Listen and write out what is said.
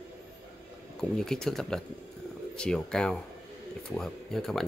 cũng như kích thước lắp đặt, chiều cao để phù hợp nhé các bạn.